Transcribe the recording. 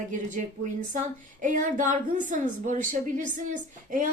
Girecek bu insan. Eğer dargınsanız barışabilirsiniz. Eğer